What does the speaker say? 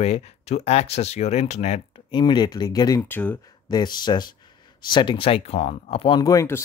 To access your internet, immediately get into this settings icon. Upon going to